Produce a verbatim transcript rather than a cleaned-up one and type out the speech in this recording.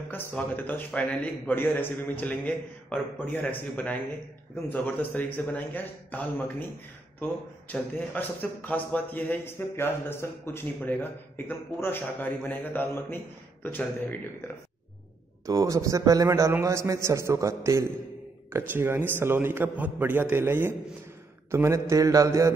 आपका स्वागत है। तो आज फाइनली एक बढ़िया रेसिपी में चलेंगे और बढ़िया रेसिपी बनाएंगे, एकदम ज़बरदस्त तरीके से बनाएंगे आज दाल मखनी। तो चलते हैं। और सबसे खास बात यह है, इसमें प्याज लहसुन कुछ नहीं पड़ेगा, एकदम पूरा शाकाहारी बनेगा दाल मखनी। तो चलते हैं वीडियो की तरफ। तो सबसे पहले मैं डालूंगा इसमें सरसों का तेल, कच्ची घानी सलोनी का बहुत बढ़िया तेल है ये। तो मैंने तेल डाल दिया।